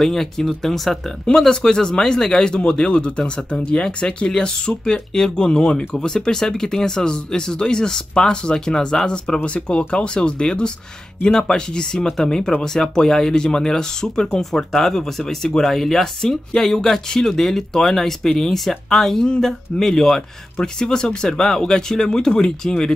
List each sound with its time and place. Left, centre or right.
0.0 s speech: centre